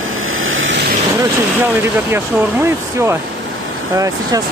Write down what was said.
Короче, взял, ребят, я шаурмы, все. Сейчас.